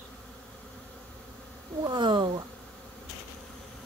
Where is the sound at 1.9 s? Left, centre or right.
Right.